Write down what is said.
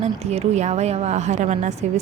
ಬಾಣಂತಿಯರು ಯಾವ ಯಾವ ಆಹಾರವನ್ನು.